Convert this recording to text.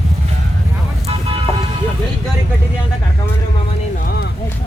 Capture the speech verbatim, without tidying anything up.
ಬೀಜದವ್ರಿಗೆ ಕಟ್ಟಿದ್ಯಾ ಅಂತ ಕರ್ಕೊಂಬಂದ್ರೆ ಮಾಮ ನೀನು.